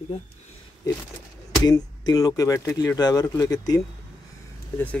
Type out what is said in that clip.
ठीक है। ये तीन लोग के बैटरी के लिए, ड्राइवर को लेके 3, जैसे।